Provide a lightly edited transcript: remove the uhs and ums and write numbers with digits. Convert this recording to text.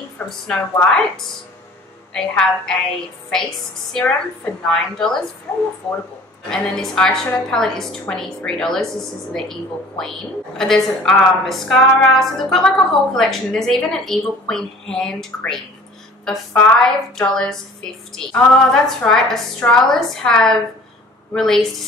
From Snow White. They have a face serum for $9, very affordable. And then this eyeshadow palette is $23. This is the Evil Queen. There's a mascara. So they've got like a whole collection. There's even an Evil Queen hand cream for $5.50. Oh, that's right. Australis have released